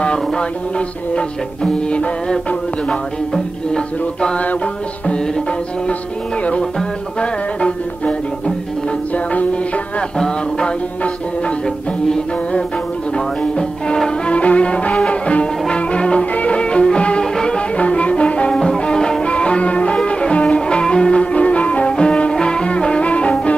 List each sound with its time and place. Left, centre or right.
0.0 s music: centre
3.7 s music: centre
5.0 s tabla: centre
6.6 s music: centre
10.1 s music: centre
17.7 s music: left